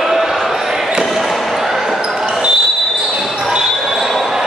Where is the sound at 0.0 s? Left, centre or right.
Centre.